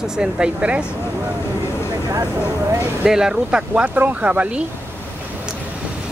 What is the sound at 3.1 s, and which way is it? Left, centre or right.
Speech, centre.